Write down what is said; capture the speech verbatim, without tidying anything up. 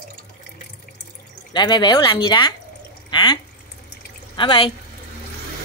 Đây mày biểu làm gì đó? Hả? Hả Bi?